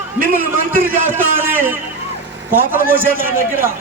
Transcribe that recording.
మిమ్మల్ని మంత్రి చేస్తా అని కోతలు పోసే నా దగ్గర.